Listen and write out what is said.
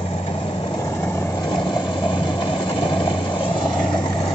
(no speech)